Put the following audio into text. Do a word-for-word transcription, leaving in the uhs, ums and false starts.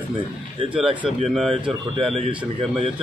नाही. याच्यावर ॲक्सेप्ट घेणं, याच्यावर खोटे ॲलिगेशन करणं, याच्या.